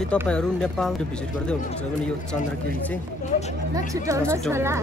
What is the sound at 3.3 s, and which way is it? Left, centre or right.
Speech, left.